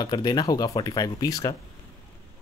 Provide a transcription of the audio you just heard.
कर देना होगा 45 रुपीज़ का।